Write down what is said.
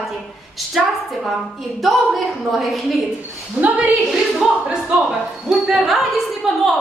Щастя вам і довгих многих літ! В Новий рік, Різдво Христове, будьте радісні, панове!